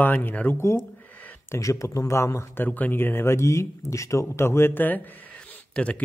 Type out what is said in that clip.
Na ruku, takže potom vám ta ruka nikde nevadí, když to utahujete. To je taky.